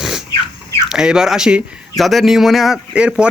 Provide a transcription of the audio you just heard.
এবার আসি যাদের নিউমোনিয়া এর পরে।